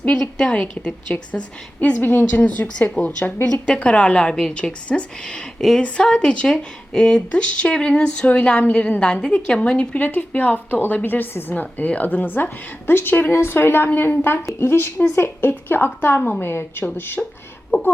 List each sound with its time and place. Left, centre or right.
0.2 s speech: centre
10.0 s a woman's voice: left
17.7 s speech: left